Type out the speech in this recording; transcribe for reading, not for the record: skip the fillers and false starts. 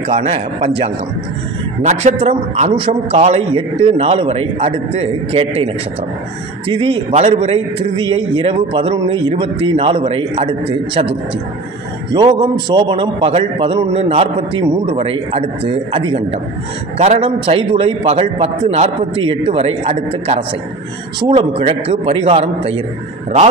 பஞ்சாங்கம். நட்சத்திரம் அனுஷம் காலை 8:04 வரை, அடுத்து கேட்டை நட்சத்திரம். திதி வளர்பிறை திருதியை இரவு 11:24 வரை, அடுத்து சதுர்த்தி. யோகம் சோபனம் பகல் 11:43 வரை, அடுத்து அதிகண்டம். கரணம் சைதுலை பகல் 10:48 வரை, அடுத்து கரசை. சூலம் கிழக்கு, பரிகாரம் தயிர்.